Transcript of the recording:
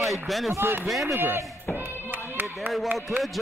Might benefit Vandegrift. It very well could.